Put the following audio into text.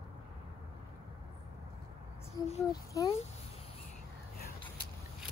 Can I do it again?